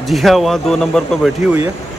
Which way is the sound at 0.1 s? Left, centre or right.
Centre.